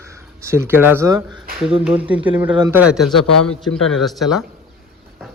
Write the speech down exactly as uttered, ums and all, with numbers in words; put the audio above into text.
शिंदखेडाचं. तिथून दोन तीन किलोमीटर अंतर आहे त्यांचा फार्म चिमठाणे रस्त्याला.